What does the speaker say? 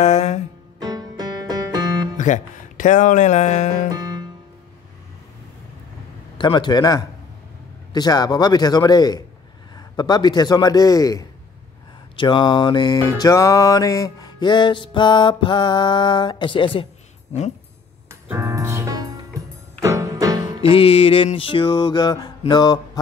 Okay, tell me. Tell me to na. Tisha, papa bi theso ma de. Papa bi theso ma de. Johnny, Johnny, yes, Papa. Ese, ese. Eating sugar, no.